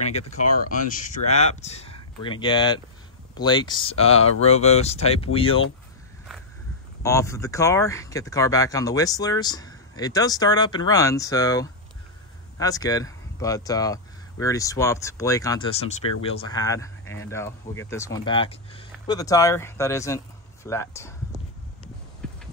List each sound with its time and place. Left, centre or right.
0.4 s speech: left
1.3 s speech: left
7.0 s speech: centre
22.2 s clip-clop: centre